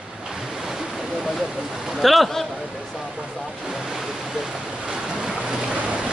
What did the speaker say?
चलो।